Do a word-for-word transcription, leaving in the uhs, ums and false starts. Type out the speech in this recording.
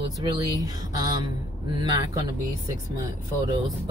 It's really um, not gonna be six month photos.